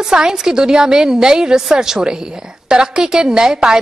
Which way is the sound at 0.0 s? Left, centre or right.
Centre.